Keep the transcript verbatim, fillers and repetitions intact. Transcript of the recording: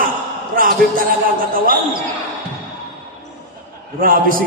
Grabe talaga ang katawan. Grabe si